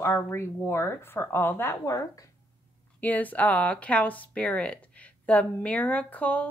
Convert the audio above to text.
Our reward for all that work is Cow Spirit, the Miracle.